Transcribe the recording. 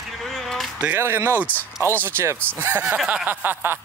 De redder in nood. Alles wat je hebt.